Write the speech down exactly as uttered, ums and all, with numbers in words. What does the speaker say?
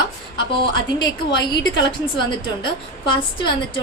അപ്പോൾ അതിന്റെയൊക്കെ wide collections വന്നിട്ടുണ്ട്. ഫസ്റ്റ് വന്നിട്ട്.